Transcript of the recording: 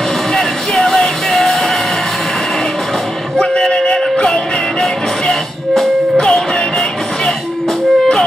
And it's killing me. We're living in a golden age of shit. Golden age of shit.